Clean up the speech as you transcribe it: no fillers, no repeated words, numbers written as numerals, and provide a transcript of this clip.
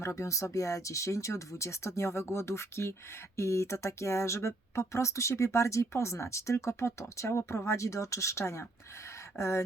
Robią sobie 10-20-dniowe głodówki i to takie, żeby po prostu siebie bardziej poznać, tylko po to. Ciało prowadzi do oczyszczenia.